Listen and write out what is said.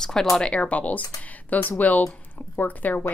Quite a lot of air bubbles. Those will work their way.